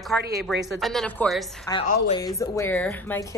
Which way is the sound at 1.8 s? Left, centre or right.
Left.